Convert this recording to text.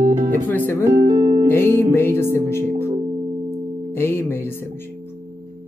F7 A major 7 shape, A major 7 shape.